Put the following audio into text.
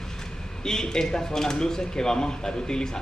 Y estas son las luces que vamos a estar utilizando.